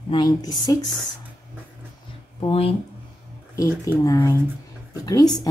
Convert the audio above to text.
96.89 degrees.